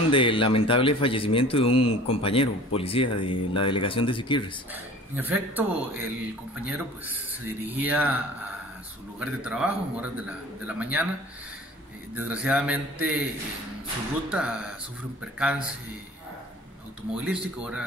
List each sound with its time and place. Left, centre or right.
0.1 s speech: centre
5.1 s a man's voice: centre
9.2 s a man's voice: centre
12.2 s a man's voice: centre
14.3 s a man's voice: centre
17.1 s a man's voice: centre